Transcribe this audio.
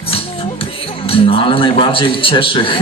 No ale najbardziej cieszy.